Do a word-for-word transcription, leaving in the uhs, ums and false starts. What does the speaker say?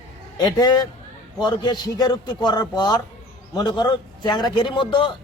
এটে পরকে স্বীকারোক্তি করার পর মনে করো চ্যাংরা কেরির মধ্যে।